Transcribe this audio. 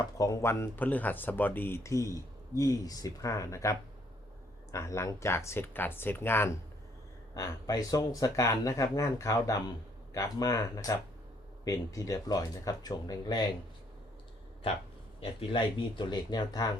ของวันพฤหัสบดีที่ 25 นะครับ หลังจากเสร็จการเสร็จงาน ไปส่งสการนะครับ งานขาวดำกลับมานะครับ เป็นที่เรียบร้อยนะครับช่วงแรงๆ ครับแอดวิไลมีตัวเลขแนวทาง